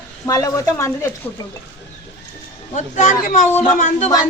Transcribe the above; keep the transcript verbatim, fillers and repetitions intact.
మళ్ళీ పోతే మందు తెచ్చుకుంటుండు. మొత్తానికి మా ఊళ్ళో మందు.